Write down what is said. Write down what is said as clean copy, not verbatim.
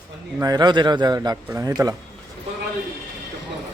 नाही, राहू दे, राहू दे, डाग पडा हे त्याला.